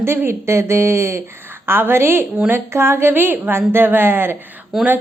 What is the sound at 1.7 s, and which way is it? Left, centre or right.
A woman's voice, right.